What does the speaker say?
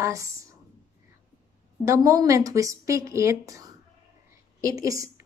Us. The moment we speak it, it is.